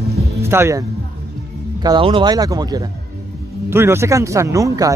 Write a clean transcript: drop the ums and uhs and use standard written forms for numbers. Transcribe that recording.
Está bien. Cada uno baila como quiere. Tú, y no se cansan nunca.